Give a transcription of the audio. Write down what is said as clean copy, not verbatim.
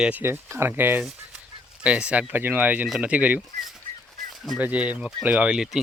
છે, કારણ કે શાકભાજીનું આયોજન તો નથી કર્યું. આપણે જે મગફળી વાવેલી હતી.